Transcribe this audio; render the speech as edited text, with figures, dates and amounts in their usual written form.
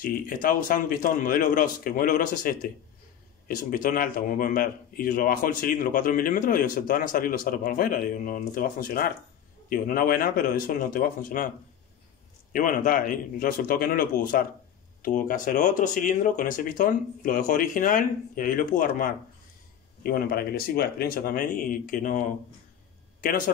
Si estaba usando un pistón modelo Bros, que el modelo Bros es este, es un pistón alto, como pueden ver, y rebajó el cilindro 4 milímetros, digo, se te van a salir los aros para afuera, digo, no te va a funcionar. Digo, no una buena, pero eso no te va a funcionar. Y bueno, está, resultó que no lo pudo usar. Tuvo que hacer otro cilindro con ese pistón, lo dejó original y ahí lo pudo armar. Y bueno, para que le sirva de experiencia también y que no se